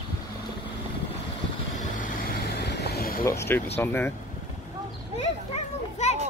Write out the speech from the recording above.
There's a lot of students on there.